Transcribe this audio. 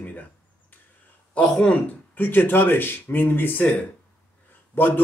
می‌دم. آخوند تو کتابش می‌نویسه با.